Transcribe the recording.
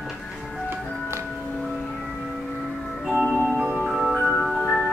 (no speech)